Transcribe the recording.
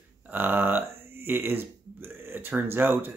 It turns out